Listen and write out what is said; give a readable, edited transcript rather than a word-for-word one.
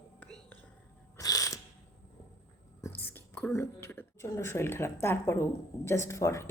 Skip করো না ভিডিওটা। প্রচণ্ড শরীর খারাপ, তারপরেও জাস্ট ফর।